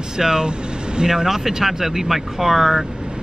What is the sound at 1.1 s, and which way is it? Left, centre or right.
Speech, centre.